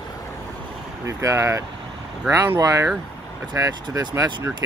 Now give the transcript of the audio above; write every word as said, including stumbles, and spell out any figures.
We've got a ground wire attached to this messenger cable.